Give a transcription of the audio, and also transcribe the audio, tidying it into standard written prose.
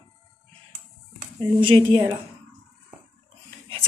الوجه ديالها.